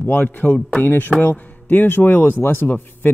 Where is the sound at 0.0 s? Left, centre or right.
Left.